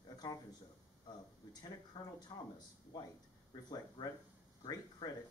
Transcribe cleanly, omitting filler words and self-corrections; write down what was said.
Accomplishments of Lieutenant Colonel Thomas White reflect great credit.